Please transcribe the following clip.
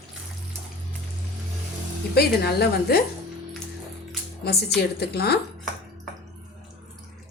இப்போ இது நல்லா வந்து மசிச்சு எடுத்துக்கலாம்.